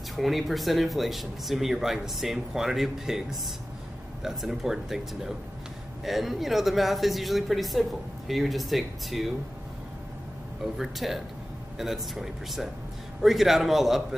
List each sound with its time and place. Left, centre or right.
0.1 s speech: centre
10.6 s speech: centre